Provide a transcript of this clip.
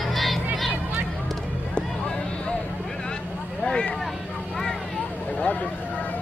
Hey, watch it.